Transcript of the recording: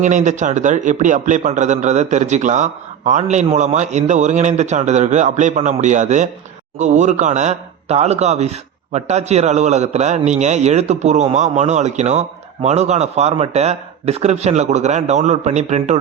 ஒருங்கிணைந்த சான்றிதழ் எப்படி அப்ளை பண்ணுறதுன்றதை தெரிஞ்சுக்கலாம். ஆன்லைன் மூலமாக இந்த ஒருங்கிணைந்த சான்றிதழுக்கு அப்ளை பண்ண முடியாது. உங்கள் ஊருக்கான தாலுகா ஆஃபீஸ் வட்டாட்சியர் அலுவலகத்தில் நீங்கள் எழுத்துப்பூர்வமாக மனு அளிக்கணும். மனுக்கான ஃபார்மெட்டை டிஸ்கிரிப்ஷனில் கொடுக்குறேன், டவுன்லோட் பண்ணி பிரிண்ட் அவுட்.